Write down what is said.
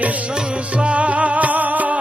સંસાર.